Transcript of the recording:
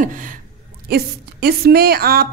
इसमें आप।